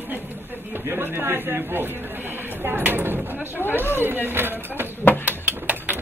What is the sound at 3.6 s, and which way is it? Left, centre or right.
Speech, centre.